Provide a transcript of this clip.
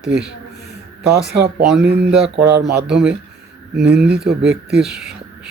30। তাছাড়া পরনিন্দা করার মাধ্যমে নিন্দিত ব্যক্তির।